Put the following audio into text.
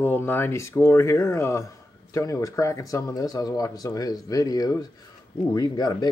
Little 90 score here. Tony was cracking some of this. I was watching some of his videos. Ooh, we even got a big